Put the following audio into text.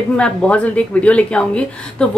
मैं बहुत जल्दी एक वीडियो लेके आऊंगी, तो।